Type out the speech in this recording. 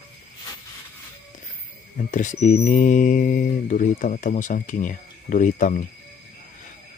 Entres ini duri hitam atau musangking ya? Duri hitam nih.